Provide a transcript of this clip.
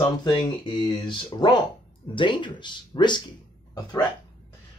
Something is wrong, dangerous, risky, a threat.